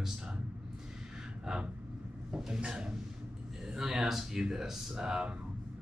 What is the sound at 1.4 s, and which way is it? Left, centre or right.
Vehicle, centre.